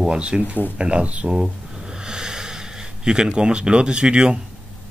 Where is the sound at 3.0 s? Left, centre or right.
Centre.